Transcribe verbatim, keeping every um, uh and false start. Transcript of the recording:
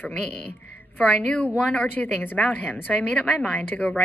For me, for I knew one or two things about him, so I made up my mind to go right.